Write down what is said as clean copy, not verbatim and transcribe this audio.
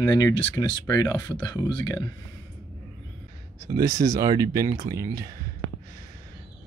And then you're just going to spray it off with the hose again. So this has already been cleaned.